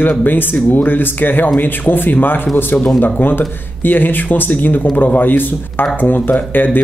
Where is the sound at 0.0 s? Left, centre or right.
Left.